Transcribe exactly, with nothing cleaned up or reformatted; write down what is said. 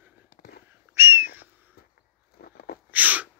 (no speech)